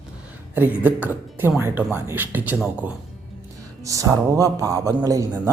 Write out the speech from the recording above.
ഇത് കൃത്യമായിട്ടൊന്ന് അനുഷ്ഠിച്ച് നോക്കൂ. സർവ പാപങ്ങളിൽ നിന്ന്.